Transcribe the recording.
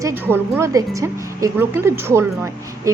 যে ঝোলগুলো দেখছেন এগুলো কিন্তু ঝোল নয়।